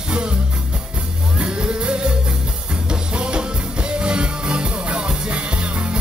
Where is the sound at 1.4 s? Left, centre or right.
Right.